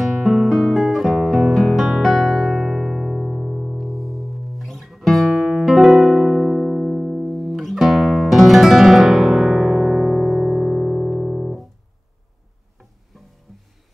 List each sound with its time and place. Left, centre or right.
0.0 s guitar: centre
7.3 s guitar: centre
13.5 s music: centre